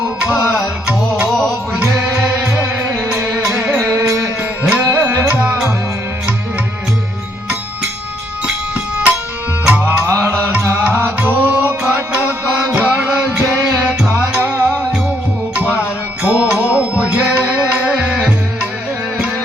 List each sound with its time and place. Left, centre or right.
1.4 s music: centre
2.0 s music: centre
5.2 s music: centre
8.4 s music: centre
10.1 s music: right; by 18.7 s centre